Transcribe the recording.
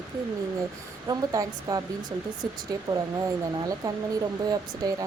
நீங்கள் ரொம்ப தேங்க்ஸ்க்கா அப்படின்னு சொல்லிட்டு சிரிச்சுட்டே போகிறாங்க. இதனால் கண்மணி ரொம்பவே அப்செட் ஆயிடுறாங்க.